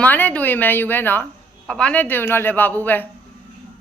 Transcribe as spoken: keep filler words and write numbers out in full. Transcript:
မနဲ့တူရင်မန်ယူပဲနော်ပပနဲ့တူရင်တော့လီဗာပူးပဲ။